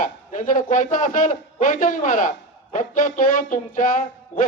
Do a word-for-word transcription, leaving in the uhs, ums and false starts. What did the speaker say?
ज्यांच्याकडे कोयता असेल कोयत्याने मारा, फक्त तो तुमच्या.